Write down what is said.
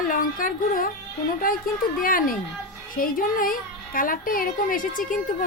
লঙ্কার গুঁড়ো কোনোটাই কিন্তু দেয়া নেই, সেই জন্যই কালারটা এরকম এসেছে কিন্তু।